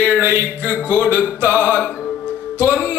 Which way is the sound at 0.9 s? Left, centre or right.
Right.